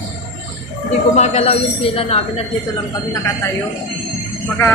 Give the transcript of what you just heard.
Hindi gumagalaw yung pila namin. Nandito lang kami nakatayo. Baka